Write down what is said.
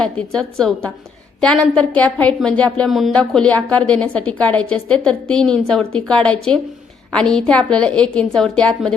छातीचा चौथा. त्यानंतर cap height म्हणजे आपल्या मुंडा खोली आकार देण्यासाठी काढायची असते, तर 3 इंचावरती काढायची आणि इथे आपल्याला 1 इंचावरती आतमध्ये.